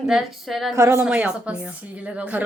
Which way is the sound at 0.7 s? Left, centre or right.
Right.